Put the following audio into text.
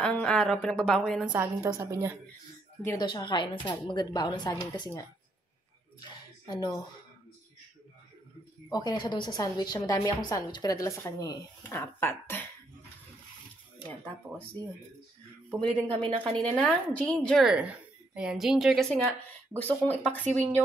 Ang araw, pinagbabaon ko yan ng saging to. Sabi niya, hindi na daw siya kakain ng saging, magbabaon ng saging kasi nga, ano, okay na siya doon sa sandwich. Madami akong sandwich pinadala sa kanya eh. Apat. Ayan, tapos, yun. Bumili din kami ng kanina ng ginger. Ayan, ginger kasi nga, gusto kong ipaksiwin yung